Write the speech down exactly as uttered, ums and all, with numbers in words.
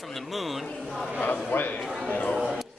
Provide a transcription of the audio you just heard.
From the moon. Way, you know.